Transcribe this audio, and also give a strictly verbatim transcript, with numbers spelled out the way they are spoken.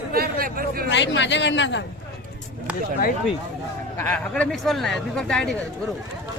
Sprite माझ्याकडनं सांग. Sprite मी आकडे मिक्स वाला नाही, मिक्स वाला आयडी बरोबर.